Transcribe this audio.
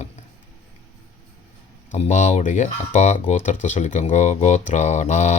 அம்மாவுடைய அப்பா கோத்திரத்தை சொல்லிக்கோங்க. கோத்ராணாம்.